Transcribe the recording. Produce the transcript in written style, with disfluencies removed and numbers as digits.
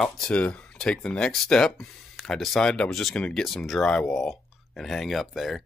Out to take the next step, I decided I was just going to get some drywall and hang up there.